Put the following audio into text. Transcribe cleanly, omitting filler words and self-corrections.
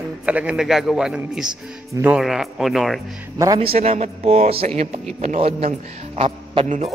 Talagang nagagawa ng Miss Nora Aunor. Maraming salamat po sa inyong pakipanood ng panunood.